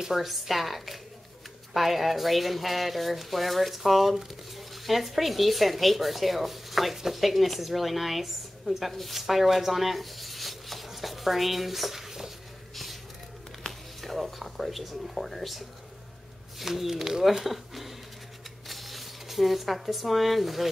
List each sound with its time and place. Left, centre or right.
0.1 s speech: centre
13.6 s a sound: centre
14.1 s speech: centre
16.9 s speech: centre
17.5 s speech: centre